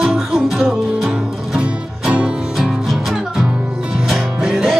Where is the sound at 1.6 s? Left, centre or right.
Right.